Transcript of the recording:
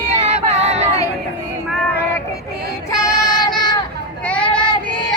बाई माळ किती छान खेळती.